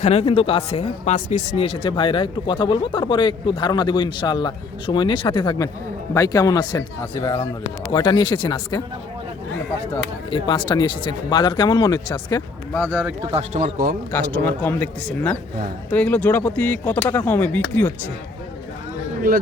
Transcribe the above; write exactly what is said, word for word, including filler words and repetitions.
এখানেও কিন্তু আছে, পাঁচ পিস নিয়ে এসেছে ভাইরা। একটু কথা বলবো, তারপরে একটু ধারণা দেবো ইনশাআল্লাহ। সময় নিয়ে সাথে থাকবেন। ভাই কেমন আছেন? আছি ভাই আলহামদুলিল্লাহ। কয়টা নিয়ে এসেছেন আজকে? পাঁচটা আছে। এই পাঁচটা নিয়ে এসেছেন। বাজার কেমন মনে হচ্ছে আজকে? বাজার একটু কাস্টমার কম। কাস্টমার কম দেখতেছেন না? হ্যাঁ। তো এগুলো জোড়াপতি কত টাকা কমে বিক্রি হচ্ছে? এগুলো।